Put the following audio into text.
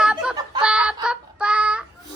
पप्पा पप्पा.